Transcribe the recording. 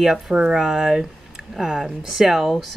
Up for sale.